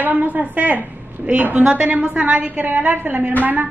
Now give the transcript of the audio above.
¿Qué vamos a hacer? Y pues no tenemos a nadie que regalársela. Mi hermana.